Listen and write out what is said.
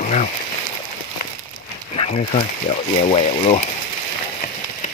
Không? Nặng hay coi, rồi nhẹ quẹo luôn.